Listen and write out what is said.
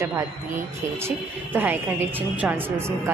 ভাত দিয়েই খেয়েছি। তো হ্যাঁ, এখানে দেখছেন ট্রান্সলুসেন্ট।